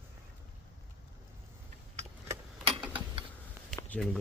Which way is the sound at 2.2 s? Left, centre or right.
Right.